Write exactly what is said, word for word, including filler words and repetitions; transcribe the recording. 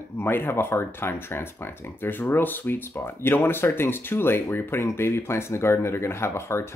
might have a hard time transplanting. There's a real sweet spot. You don't want to start things too late where you're putting baby plants in the garden that are gonna have a hard time.